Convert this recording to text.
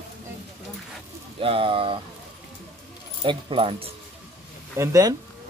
Eggplant. And then?